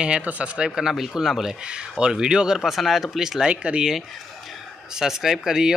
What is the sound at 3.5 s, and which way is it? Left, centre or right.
Speech, right.